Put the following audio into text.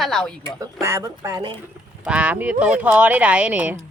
เราอีกเหรอ เบิ่งปลา เบิ่งปลาแน่ ปลามีโตทอได้ใดนี่